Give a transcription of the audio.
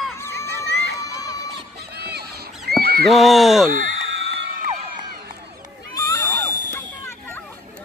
গোল।